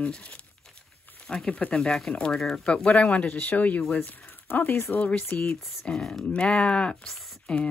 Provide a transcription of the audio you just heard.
I can put them back in order. But what I wanted to show you was all these little receipts and maps.